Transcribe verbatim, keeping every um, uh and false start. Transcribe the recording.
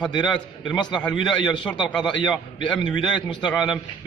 المخدرات بالمصلحة الولائية للشرطة القضائية بأمن ولاية مستغانم.